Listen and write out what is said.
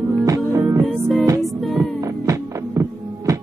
What they say is dead.